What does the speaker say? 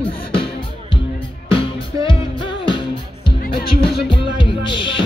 And she wasn't polite.